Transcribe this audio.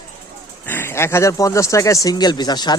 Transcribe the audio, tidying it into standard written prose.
1050 টাকায় single piece. আর শাড়ি।